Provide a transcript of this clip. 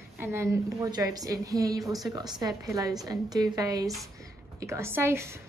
And then wardrobes in here. You've also got spare pillows and duvets. You've got a safe.